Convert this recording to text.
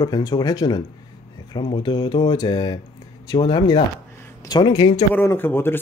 변속을 해주는 그런 모드도 이제 지원을 합니다. 저는 개인적으로는 그 모드를